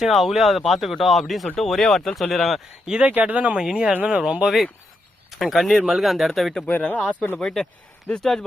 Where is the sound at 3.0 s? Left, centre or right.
Right.